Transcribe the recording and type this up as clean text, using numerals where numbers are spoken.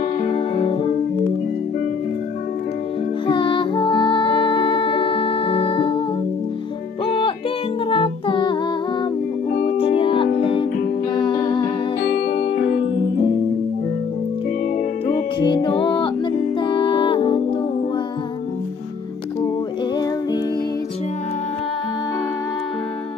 Ha, poh dieng ratam u thiah lyngngai. To khie noh mynta to wan ko Elijah.